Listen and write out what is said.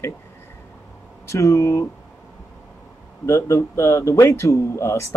Okay. To the way to start.